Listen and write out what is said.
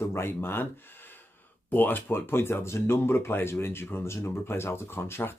The right man. But as pointed out, there's a number of players who are injury prone, there's a number of players out of contract.